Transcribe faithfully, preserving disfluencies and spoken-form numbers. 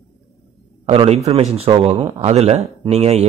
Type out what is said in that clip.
அதனோட information show ஆகும். அதில் நீங்கள்.